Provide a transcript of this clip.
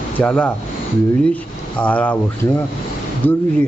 त्याला वेळीच आळा बसणं जरुरी.